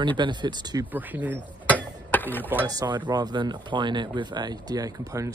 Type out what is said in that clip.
Any benefits to brushing in the biocide rather than applying it with a DA component?